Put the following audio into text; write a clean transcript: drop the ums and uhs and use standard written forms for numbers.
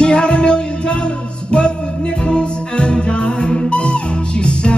She had $1 million worth of nickels and dimes. She sat.